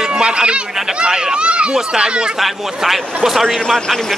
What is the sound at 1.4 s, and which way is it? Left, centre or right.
Speech, right.